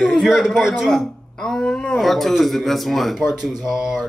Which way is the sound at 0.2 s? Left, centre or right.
Centre.